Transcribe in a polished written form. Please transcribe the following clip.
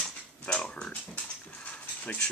That'll hurt. Make sure.